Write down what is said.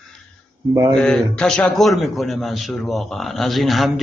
بله. تشکر می‌کنه منصور واقعا از این.